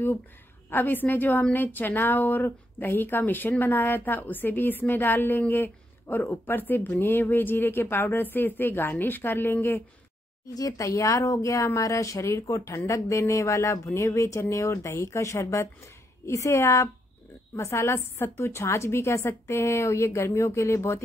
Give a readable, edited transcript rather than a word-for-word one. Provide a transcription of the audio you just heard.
अब इसमें जो हमने चना और दही का मिश्रण बनाया था उसे भी इसमें डाल लेंगे और ऊपर से भुने हुए जीरे के पाउडर से इसे गार्निश कर लेंगे। ये तैयार हो गया हमारा शरीर को ठंडक देने वाला भुने हुए चने और दही का शरबत। इसे आप मसाला सत्तू छाछ भी कह सकते हैं और ये गर्मियों के लिए बहुत।